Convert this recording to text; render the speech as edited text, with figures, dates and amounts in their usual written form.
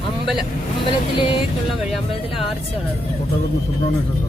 അമ്പലത്തിലേക്കുള്ള വഴി, അമ്പലത്തിലെ ആർച്ചാണ്. കോട്ടക്കുന്ന് സുബ്രഹ്മണ്യ ക്ഷേത്രം.